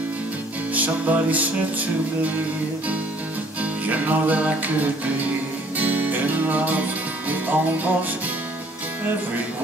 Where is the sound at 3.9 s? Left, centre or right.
Right.